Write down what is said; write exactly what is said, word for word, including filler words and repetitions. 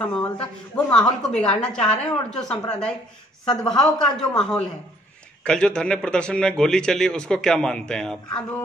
माहौल था, वो माहौल को बिगाड़ना चाह रहे हैं और जो सांप्रदायिक सद्भाव का जो माहौल है। कल जो धरने प्रदर्शन में गोली चली उसको क्या मानते हैं आप? अब।